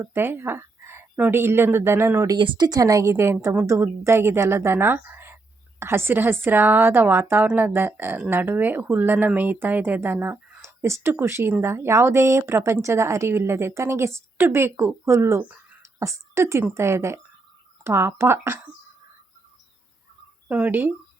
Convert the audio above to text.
ನೋಡಿ, ಇಲ್ಲೊಂದು ದನ ನೋಡಿ ಎಷ್ಟು ಚೆನ್ನಾಗಿದೆ ಅಂತ, ಮುದ್ದು ಮುದ್ದಾಗಿದೆ ಅಲ್ಲ ದನ. ಹಸಿರು ಹಸಿರಾದ ವಾತಾವರಣದ ನಡುವೆ ಹುಲ್ಲನ್ನು ಮೇಯ್ತಾ ಇದೆ ದನ. ಎಷ್ಟು ಖುಷಿಯಿಂದ, ಯಾವುದೇ ಪ್ರಪಂಚದ ಅರಿವಿಲ್ಲದೆ ತನಗೆಷ್ಟು ಬೇಕು ಹುಲ್ಲು ಅಷ್ಟು ತಿಂತಾ ಇದೆ ಪಾಪ. ನೋಡಿ.